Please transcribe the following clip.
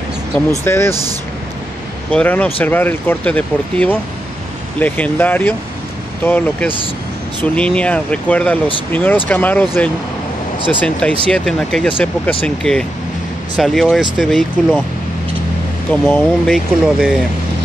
Como ustedes podrán observar, el corte deportivo legendario, todo lo que es su línea recuerda los primeros Camaros del 67, en aquellas épocas en que salió este vehículo como un vehículo de